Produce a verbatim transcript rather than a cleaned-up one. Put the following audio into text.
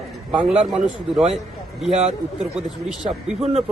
বাংলার মানুষ শুধু নয়, বিহার, উত্তরপ্রদেশ, উড়িষ্যা বিভিন্ন।